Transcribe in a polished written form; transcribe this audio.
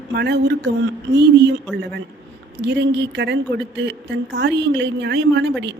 மன உருக்கமும் நீதியும் உள்ளவன். இரங்கி கடன் கொடுத்து தன் காரியங்களை நியாயமானபடி.